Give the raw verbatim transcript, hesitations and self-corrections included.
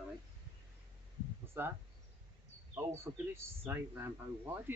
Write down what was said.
What's that? Oh, for goodness sake, Rambo, why do